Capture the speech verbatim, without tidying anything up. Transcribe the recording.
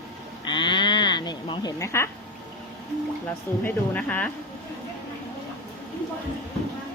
อ่า นี่มองเห็นไหมคะ เราซูมให้ดูนะคะ